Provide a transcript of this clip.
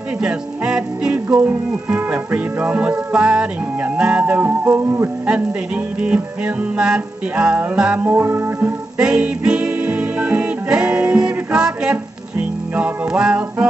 He just had to go where freedom was fighting another foe, and they needed him at the Alamo. Davy, Davy Crockett, king of the wild.